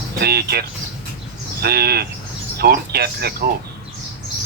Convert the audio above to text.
47 407 เลขธูป